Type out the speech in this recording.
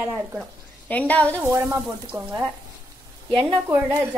தான் இருக்கணும். ரெண்டாவது ஓரமாக போட்டுக்கோங்க. எண்ணெய் கூட.